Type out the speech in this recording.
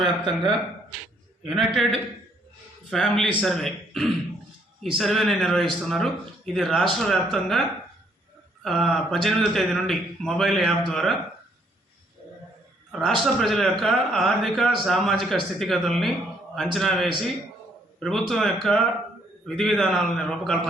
వ్యాప్తంగా United family survey, ఈ సర్వేని నిర్వహిస్తున్నారు. ఇది రాష్ట్ర వ్యాప్తంగా 18వ తేదీ నుండి మొబైల్ యాప్ ద్వారా రాష్ట్ర ప్రజల యొక్క ఆర్థిక, సామాజిక స్థితిగతుల్ని అంచనా వేసి ప్రభుత్వం యొక్క విధి విధానాలను రూపకల్పన.